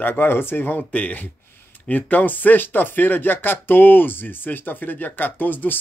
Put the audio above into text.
Agora vocês vão ter. Então, sexta-feira, dia 14. Sexta-feira, dia 14 do